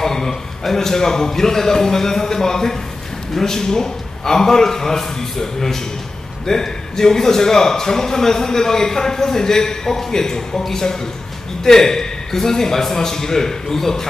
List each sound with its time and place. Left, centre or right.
0.0 s a man's voice: centre